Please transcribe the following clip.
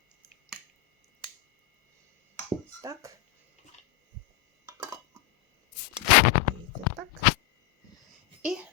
Ось так. Дивіться, так. І